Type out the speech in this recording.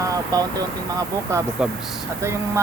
Paunti-unting mga bukabs. Bukabs. At yung